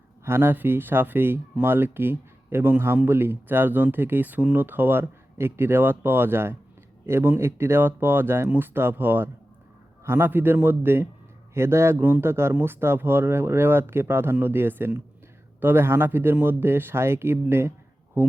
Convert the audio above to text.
হানাফি, শাফিঈ, মালিকি এবং হাম্বলি চারজন থেকেই সুন্নত হওয়ার একটি রেওয়াত পাওয়া যায় এবং একটি রেওয়াত পাওয়া যায় মুস্তাহাব হওয়ার। হানাফিদের মধ্যে হেদায়া গ্রন্থকার মুস্তাহাব হওয়ার রেওয়ায়াতকে প্রাধান্য দিয়েছেন। তবে হানাফিদের মধ্যে শায়েখ ইবনে।